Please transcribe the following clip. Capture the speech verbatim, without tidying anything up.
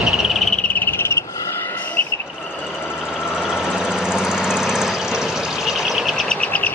(no speech)